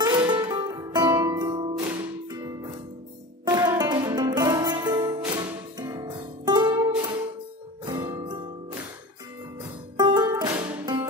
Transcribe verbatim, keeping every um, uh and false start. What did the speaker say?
(no speech)